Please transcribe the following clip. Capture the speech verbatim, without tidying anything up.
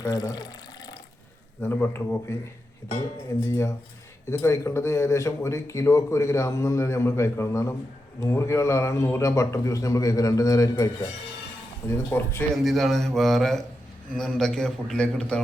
ഇതാണ് butter coffee. ഇത് എന്ത് ചെയ്യുക, ഇത് കഴിക്കേണ്ടത് ഏകദേശം ഒരു കിലോക്ക് ഒരു ഗ്രാം എന്നുള്ള നമ്മൾ കഴിക്കണം. കാരണം നൂറ് കിലോ ഉള്ള ആളാണ് നൂറ് ഗ്രാം ബട്ടർ ദിവസം നമ്മൾ കഴിക്കുക, രണ്ട് നേരമായിട്ട് കഴിക്കുക. അതിൽ നിന്ന് കുറച്ച് എന്ത് ചെയ്താണ് വേറെ ഉണ്ടാക്കിയ ഫുഡിലേക്ക് എടുത്താണ്.